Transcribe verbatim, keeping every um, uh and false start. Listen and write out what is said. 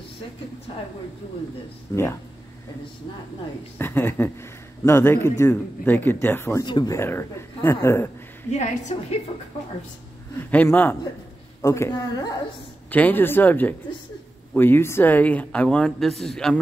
Second time we're doing this, Yeah. and it's not nice. No, they could do, they could definitely do better. Yeah, it's okay for cars. Hey, Mom. Okay. But not us. Change the subject. This is Will you say, I want, this is, I'm.